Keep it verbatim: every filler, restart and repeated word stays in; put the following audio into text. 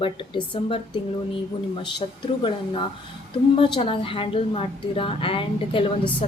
But December ತಿಂಗಳು ನೀವು ನಿಮ್ಮ ಶತ್ರುಗಳನ್ನು ತುಂಬ ಚೆನ್ನಾಗಿ ಹ್ಯಾಂಡಲ್ ಮಾಡ್ತೀರಾ ಆ್ಯಂಡ್ ಕೆಲವೊಂದು.